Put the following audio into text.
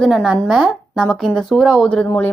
நன்மை நமக்கு இந்த சூரா ஓதுறது மூலியமா.